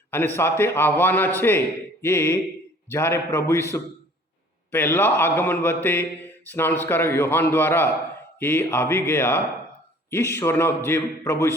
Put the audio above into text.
અને સાથે આવવાના છે. એ જ્યારે પ્રભુ ઈસુ પહેલા આગમન વખતે સ્નાનસ્કારક યોહાન દ્વારા એ આવી ગયા, ઈશ્વરના જે પ્રભુ.